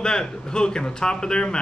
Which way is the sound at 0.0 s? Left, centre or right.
Centre.